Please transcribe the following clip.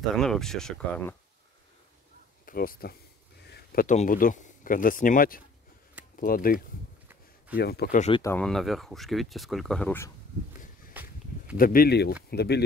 Стороны вообще шикарно. Просто. Потом буду, когда снимать плоды, я вам покажу. И там он на верхушке. Видите, сколько груш. Добелил.